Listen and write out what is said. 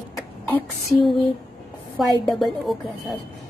XUV 500 के साथ।